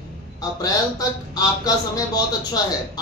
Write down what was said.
अप्रैल तक आपका समय बहुत अच्छा है।